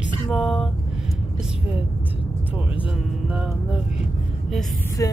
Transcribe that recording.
Small. Es wird.